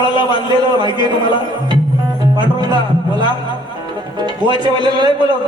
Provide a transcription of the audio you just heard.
बांधलेलं माहिती आहे तुम्हाला? पांडुरंगा बोला, बुवाच्या वेळेला नाही बोलव.